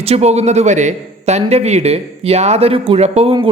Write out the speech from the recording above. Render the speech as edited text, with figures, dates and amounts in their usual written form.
പോകുന്നതുവരെ തന്റെ വീട് യാതൊരു കുഴപ്പവും.